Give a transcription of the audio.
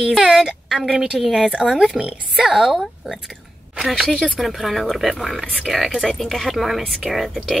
And I'm gonna be taking you guys along with me. So let's go. I'm actually just gonna put on a little bit more mascara because I think I had more mascara the day.